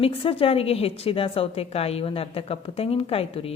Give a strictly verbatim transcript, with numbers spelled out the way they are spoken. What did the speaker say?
Mixer ಜಾರಿಗೆ ಹೆಚ್ಚಿದ ಸೌತೆಕಾಯಿ, ಒಂದು ಅರ್ಧ ಕಪ್ಪು ತೆಂಗಿನಕಾಯಿ ತುರಿ.